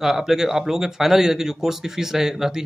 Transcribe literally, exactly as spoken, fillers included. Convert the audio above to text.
आप लोग आप लोगों के फाइनल ईयर की जो कोर्स की फीस रहे रहती।